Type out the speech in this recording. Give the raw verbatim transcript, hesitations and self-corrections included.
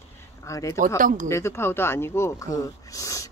아, 레드 파, 어떤 그? 레드 파우더 아니고 그.